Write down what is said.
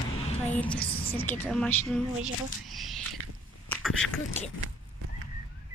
Ертең сіздерге машинаны. Kažkokie.